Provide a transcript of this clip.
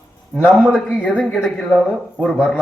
நம்மளுக்கு எதுவும் கிடைக்கலாலும் ஒரு வரலாறு.